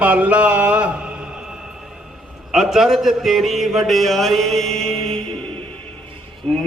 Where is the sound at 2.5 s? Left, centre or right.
Centre.